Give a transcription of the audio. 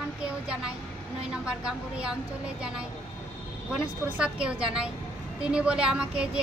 কেউ জানাই, 9 নম্বর গাঙ্গুরিয়া অঞ্চলে জানাই, গণেশ প্রসাদকেও জানাই। তিনি বলে আমাকে যে।